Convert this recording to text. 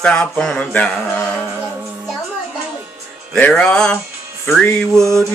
Stop on a dime. There are three wooden.